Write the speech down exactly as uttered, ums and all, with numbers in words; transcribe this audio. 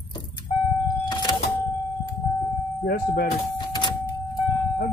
Yeah, that's the battery.